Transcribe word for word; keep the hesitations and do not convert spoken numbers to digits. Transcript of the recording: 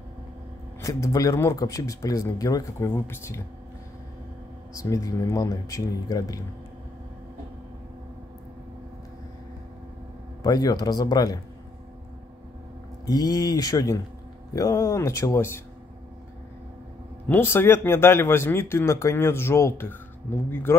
Валерморк вообще бесполезный герой, какой выпустили. С медленной маной вообще не играбелен. Пойдет, разобрали. И еще один. И началось. Ну, совет мне дали, возьми ты наконец желтых. Ну, играй.